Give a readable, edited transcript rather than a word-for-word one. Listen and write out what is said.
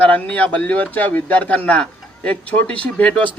सरांनी या बल्लीवरच्या विद्यार्थ्यांना एक छोटीशी भेटवस्तू.